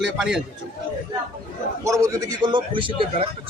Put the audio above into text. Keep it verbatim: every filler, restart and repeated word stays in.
পানি আসবে। পরবর্তীতে কি করলো, পুলিশের যে ব্যারাকটা।